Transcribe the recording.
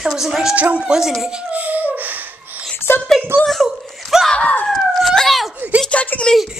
That was a nice jump, wasn't it? Something blue! Ah! Ow! He's touching me!